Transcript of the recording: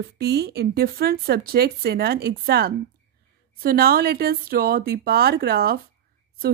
50 in different subjects in an exam. So now let us draw the bar graph. So